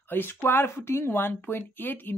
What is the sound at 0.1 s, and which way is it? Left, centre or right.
Speech, left.